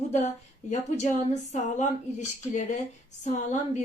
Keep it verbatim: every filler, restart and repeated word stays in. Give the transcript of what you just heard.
Bu da yapacağınız sağlam ilişkilere sağlam bir